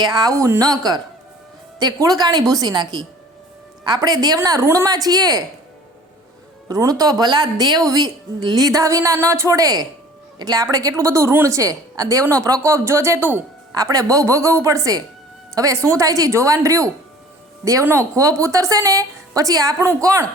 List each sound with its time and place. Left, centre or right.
0.0 s a woman's voice: centre
6.7 s a woman's voice: centre